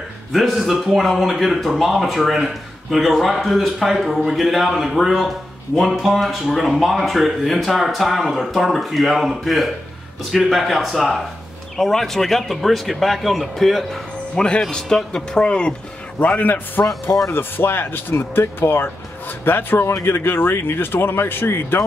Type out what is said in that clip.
This is the point I want to get a thermometer in it. I'm gonna go right through this paper when we get it out on the grill, one punch, and we're gonna monitor it the entire time with our ThermaQ out on the pit. Let's get it back outside. All right, so we got the brisket back on the pit. Went ahead and stuck the probe right in that front part of the flat, just in the thick part. That's where I want to get a good reading. You just want to make sure you don't